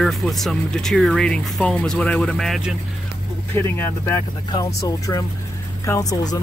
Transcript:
With some deteriorating foam is what I would imagine. A little pitting on the back of the console trim. Console is an